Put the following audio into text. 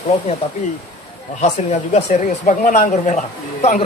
Vlognya, tapi hasilnya juga serius. Bagaimana anggur merah? Itu anggur.